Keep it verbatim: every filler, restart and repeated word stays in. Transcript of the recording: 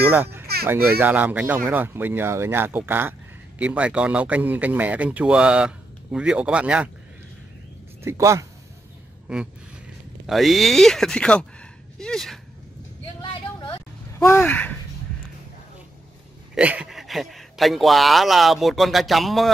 Là mọi người ra làm cánh đồng hết rồi, mình ở nhà câu cá kiếm vài con nấu canh canh mẻ, canh chua uống rượu các bạn nhá. Thích quá. Ừ. Đấy, thích không? Wow. Thành quả là một con cá chấm.